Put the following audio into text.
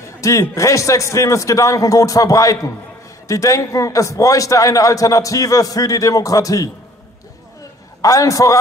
Die rechtsextremes Gedankengut verbreiten, die denken, es bräuchte eine Alternative für die Demokratie. Allen voran.